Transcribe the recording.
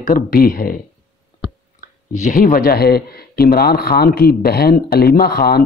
भी है। यही वजह है कि इमरान खान की बहन अलीमा खान।